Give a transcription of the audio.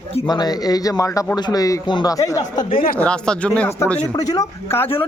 কি মানে এই যে মালটা পড়েছিল, এই কোন রাস্তা? এই রাস্তার জন্য। রাস্তার জন্যই পড়েছিল। পড়েছিল, কাজ হলো।